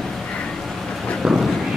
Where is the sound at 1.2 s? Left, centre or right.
Centre.